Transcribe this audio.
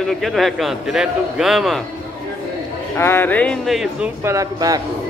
Sinuquinha do Recanto, direto do Gama, Arena Snook Balacobaco.